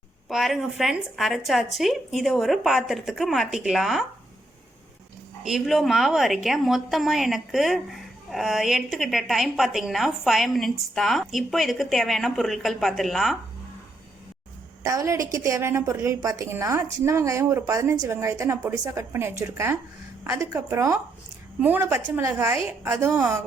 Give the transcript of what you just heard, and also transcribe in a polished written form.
பாருங்கள் ஃப்ரெண்ட்ஸ், அரைச்சாச்சு. இதை ஒரு பாத்திரத்துக்கு மாற்றிக்கலாம். இவ்வளோ மாவு அரைக்க மொத்தமாக எனக்கு எடுத்துக்கிட்ட டைம் பார்த்திங்கன்னா 5 மினிட்ஸ் தான். இப்போ இதுக்கு தேவையான பொருட்கள் பார்த்துடலாம். தவளடிக்கு தேவையான பொருட்கள் பார்த்திங்கன்னா, சின்ன வெங்காயம் ஒரு 15 வெங்காயத்தை நான் பொடிசாக கட் பண்ணி வச்சுருக்கேன். அதுக்கப்புறம் 3 பச்சை மிளகாய், அதுவும்